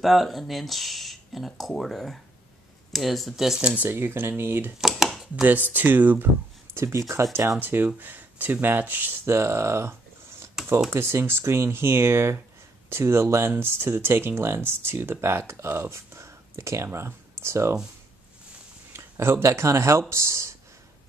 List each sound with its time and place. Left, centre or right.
0.0 s speech: centre
3.6 s speech: right
3.9 s speech: right
4.7 s a sound: centre
5.3 s speech: right
6.7 s speech: right
7.5 s speech: right
9.2 s speech: right
10.6 s computer keyboard: centre
10.9 s speech: right
18.9 s speech: right